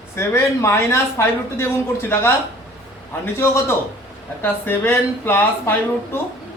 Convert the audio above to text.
7 minus 5 root 2 দিয়ে গুণ করছি, দেখা। আর নিচেও কত একটা? 7 plus 5 root 2।